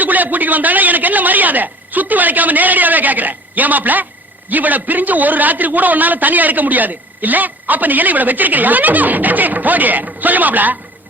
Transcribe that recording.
கூட்டிட்டு வந்தானா எனக்கு என்ன மரியாதை? சுத்தி வளைக்காம நேரடியாவே கேக்குறேன். ஏன் மாப்ள, இவள பிரிஞ்சு ஒரு ராத்திரி கூட உன்னால தனியா இருக்க முடியாது இல்ல? அப்ப நீ என்ன இவள வச்சிருக்கிறியா? போடி, சொல்லு மாப்ள.